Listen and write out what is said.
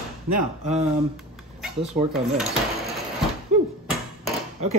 Now, let's work on this. Whew. Okay.